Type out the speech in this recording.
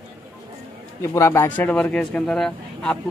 ये पूरा back side work है इसके अंदर आपको।